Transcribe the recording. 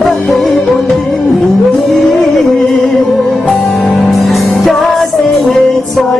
不起半點漣漪。假使你在。